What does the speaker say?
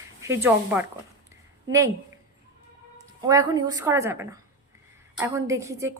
সেই জগ বার কর, নেই, ও এখন ইউজ করা যাবে না। এখন দেখি যে।